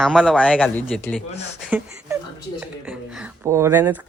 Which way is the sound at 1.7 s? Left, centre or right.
Centre.